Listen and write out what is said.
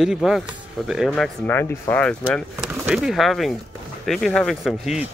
80 bucks for the Air Max 95s, man. They be having some heat.